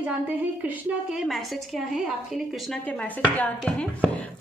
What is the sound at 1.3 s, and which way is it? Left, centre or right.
A woman's voice, centre.